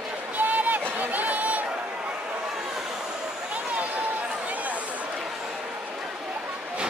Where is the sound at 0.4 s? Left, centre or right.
Right.